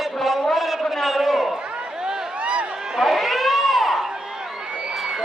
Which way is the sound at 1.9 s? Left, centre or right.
Right.